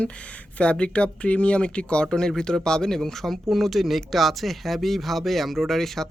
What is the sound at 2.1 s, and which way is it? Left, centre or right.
Speech, centre.